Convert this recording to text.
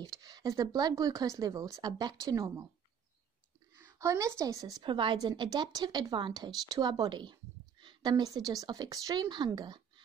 As the blood glucose levels are back to normal. Homeostasis provides an adaptive advantage to our body. The messages of extreme hunger.